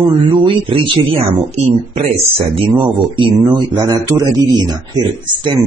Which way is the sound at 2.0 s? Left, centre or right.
Right.